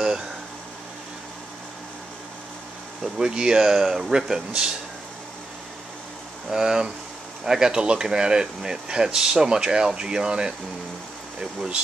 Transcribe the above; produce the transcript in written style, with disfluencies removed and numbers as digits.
Ludwigia Repens. I got to looking at it, and it had so much algae on it, and it was